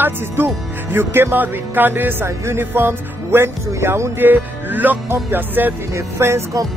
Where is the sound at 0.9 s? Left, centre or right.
Right.